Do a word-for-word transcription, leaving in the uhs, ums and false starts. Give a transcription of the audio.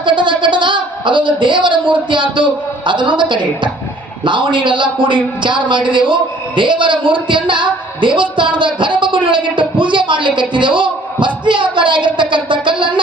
ಕಟ್ಟದ ಕಟ್ಟದ ಅದೊಂದು ದೇವರ ಮೂರ್ತಿ ಆತು. ಅದನ್ನೊಂದು ಕಡೆ ಇಟ್ಟ. ನಾವು ನೀವೆಲ್ಲ ಕೂಡಿ ವಿಚಾರ ಮಾಡಿದೆವು, ದೇವರ ಮೂರ್ತಿಯನ್ನ ದೇವಸ್ಥಾನದ ಗರ್ಭಗುಡಿಯೊಳಗಿಟ್ಟು ಪೂಜೆ ಮಾಡ್ಲಿಕ್ಕೆ. ಹೊಸ್ತಿ ಆಕಾರ ಆಗಿರ್ತಕ್ಕಂಥ ಕಲ್ಲನ್ನ.